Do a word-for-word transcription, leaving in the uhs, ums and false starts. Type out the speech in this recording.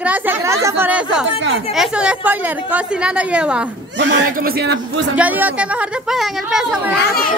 Gracias, gracias por eso. Es un spoiler, cocinando lleva. Vamos a ver cómo se llaman las pupusas. Yo digo que mejor después dan el peso, ¿verdad?